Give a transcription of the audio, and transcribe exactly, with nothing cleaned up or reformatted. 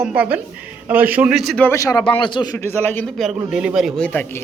কম পাবেন এবং সুনিশ্চিতভাবে সারা বাংলাদেশ চৌষট্টি জেলায় কিন্তু পেয়ারগুলো ডেলিভারি হয়ে থাকে।